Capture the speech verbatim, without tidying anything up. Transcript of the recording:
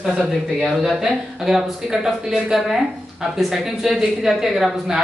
Subject तैयार हो जाते हैं। अगर आप उसके cut off clear कर रहे हैं, आपकी सेकंड चॉइस देखी जाती है। अगर आप उसमें।